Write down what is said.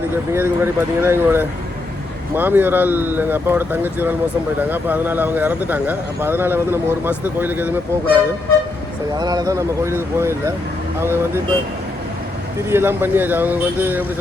கேட்பீங்க. இதுக்கு முன்னாடி பார்த்தீங்கன்னா எங்களோட மாமி ஒரு ஆள், எங்கள் அப்பாவோட தங்கச்சி ஒரு ஆள் மோசம் போயிட்டாங்க. அப்போ அதனால் அவங்க இறந்துட்டாங்க. அப்போ அதனால் வந்து நம்ம ஒரு மாதத்துக்கு கோயிலுக்கு எதுவுமே போகக்கூடாது. சரி, அதனால தான் நம்ம கோயிலுக்கு போகவே இல்லை. அவங்க வந்து இப்போ திரியெல்லாம் பண்ணியாச்சு. அவங்க வந்து எப்படி.